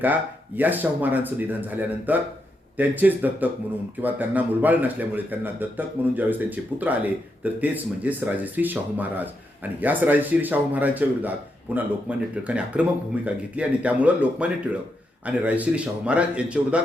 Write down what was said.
का या शाहू महाराजांचं निधन झाल्यानंतर त्यांचेच दत्तक म्हणून किंवा त्यांना मुलबाळ नसल्यामुळे त्यांना दत्तक म्हणून ज्यावेळेस त्यांचे पुत्र आले तर तेच म्हणजेच राजर्षी शाहू महाराज. आणि याच राजर्षी शाहू महाराजांच्या विरोधात पुन्हा लोकमान्य टिळकांनी आक्रमक भूमिका घेतली आणि त्यामुळं लोकमान्य टिळक आणि राजर्षी शाहू महाराज यांच्या विरोधात.